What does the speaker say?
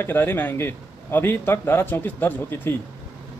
के दायरे में आएंगे। अभी तक धारा 34 दर्ज होती थी।